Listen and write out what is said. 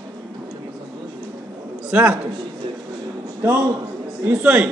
Certo? Então, isso aí.